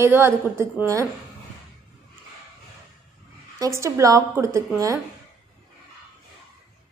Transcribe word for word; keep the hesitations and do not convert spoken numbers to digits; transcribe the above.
ஏதோ அது கொடுத்துக்குங்க. Next black கொடுத்துக்குங்க.